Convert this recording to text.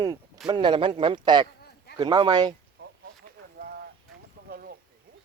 มันนั่นน่ะมันแตกขึ้นมาใหม่ เขาเอิ้นว่ามันตกนรกติ